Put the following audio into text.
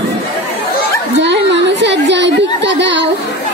জয় মনসার জয়, ভিক্ষা দাও।